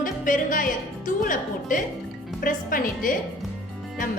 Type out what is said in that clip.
பெருங்காய தூளை போட்டு ப்ரெஸ் பண்ணிட்டு நம்ம.